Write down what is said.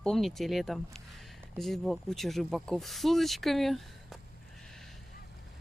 Помните, летом здесь была куча рыбаков с удочками.